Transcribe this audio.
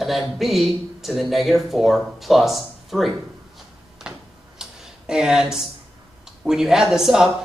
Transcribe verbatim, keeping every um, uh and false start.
And then b to the negative four plus three. And when you add this up,